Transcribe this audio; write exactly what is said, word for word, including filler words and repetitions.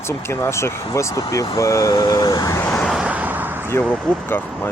Підсумки наших виступів е, в Єврокубках.